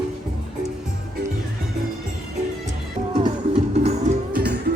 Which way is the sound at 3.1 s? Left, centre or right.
Centre.